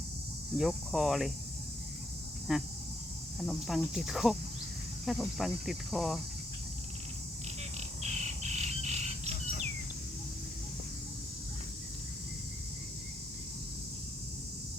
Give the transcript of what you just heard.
ยกคอเลย ฮะ ขนมปังติดคอ ขนมปังติดคอ